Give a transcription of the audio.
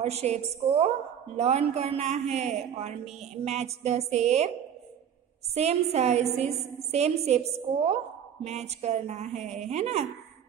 और शेप्स को लर्न करना है और match the shape, same sizes, same shapes को मैच करना है, है ना।